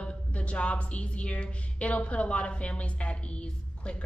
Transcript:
The jobs easier. It'll put a lot of families at ease quicker.